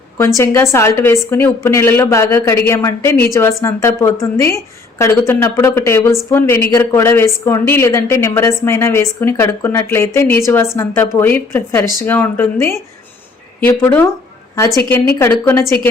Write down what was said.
కొంచెంగా సాల్ట్ వేసుకుని ఉప్పు నీళ్ళలో బాగా కడిగామంటే నీచు వాసన అంతా పోతుంది. కడుగుతున్నప్పుడు ఒక table spoon vinegar కూడా వేసుకోండి, లేదంటే నిమ్మరసమైనా వేసుకుని కడుక్కున్నట్లయితే నీచు వాసన అంతా పోయి ఫ్రెష్గా ఉంటుంది. ఇప్పుడు ఆ చికెన్ని కడుక్కున్న చికెన్.